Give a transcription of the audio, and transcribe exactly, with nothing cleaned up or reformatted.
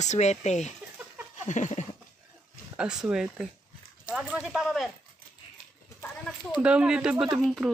Swete. Aswete. Tawagin mo si Papa Bear. Ang dami dito iba't ibang prutas.